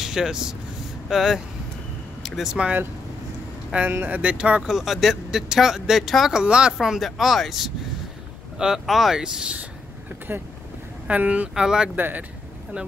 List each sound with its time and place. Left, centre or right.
0.0 s speech: centre
3.9 s speech: right
4.2 s speech: centre
10.3 s speech: right
11.1 s speech: centre
11.9 s speech: right